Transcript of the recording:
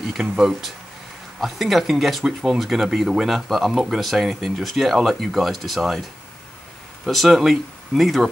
You can vote. I think I can guess which one's going to be the winner, but I'm not going to say anything just yet. I'll let you guys decide. But certainly, neither are